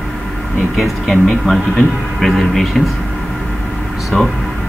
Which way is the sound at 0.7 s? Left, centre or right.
Centre.